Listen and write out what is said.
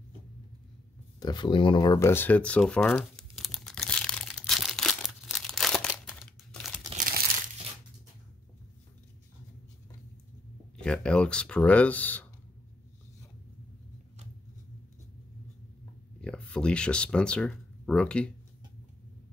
Definitely one of our best hits so far. You got Alex Perez. You got Felicia Spencer, rookie.